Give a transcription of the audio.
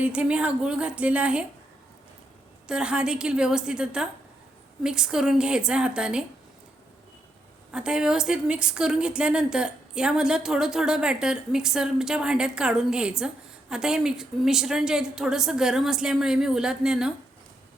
इथे मी हा गूळ घातलेला आहे, तर हा देखील व्यवस्थित आता मिक्स करून घ्यायचा आहे हाताने. आता हे व्यवस्थित मिक्स करून घेतल्यानंतर यामधलं थोडं थोडं बॅटर मिक्सरच्या भांड्यात काढून घ्यायचं. आता हे मिश्रण जे आहे ते थोडंसं गरम असल्यामुळे मी उलातण्यानं.